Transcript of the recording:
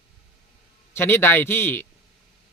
ชนิดใดที่